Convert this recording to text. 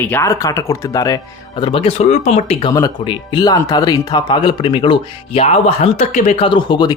ಯಾರು ಕಾಟ ಕೊಡ್ತಿದ್ದಾರೆ, ಅದ್ರ ಬಗ್ಗೆ ಸ್ವಲ್ಪ ಮಟ್ಟಿಗೆ ಗಮನ ಕೊಡಿ. ಇಲ್ಲ ಅಂತಾದ್ರೆ ಇಂಥ ಪಾಗಲ ಪ್ರೇಮಿಗಳು ಯಾವ ಹಂತಕ್ಕೆ ಬೇಕಾದರೂ ಹೋಗೋದಕ್ಕೆ.